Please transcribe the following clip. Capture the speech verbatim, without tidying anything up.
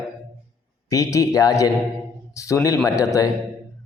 P T Rajan, Sunil Mattath.